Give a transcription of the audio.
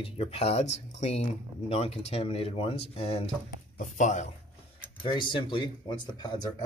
Your pads, clean, non-contaminated ones, and a file. Very simply, once the pads are